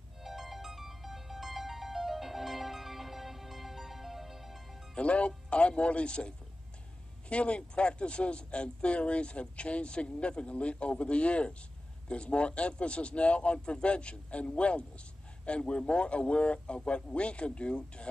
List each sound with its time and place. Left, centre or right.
0.2 s music: centre
4.9 s a man's voice: left